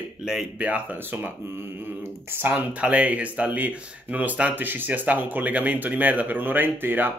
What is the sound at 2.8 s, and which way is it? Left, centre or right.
Speech, right.